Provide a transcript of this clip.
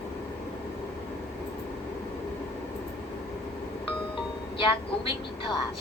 약 500m 앞.